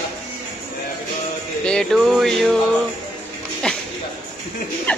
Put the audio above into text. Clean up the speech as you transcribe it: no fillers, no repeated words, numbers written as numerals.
To you.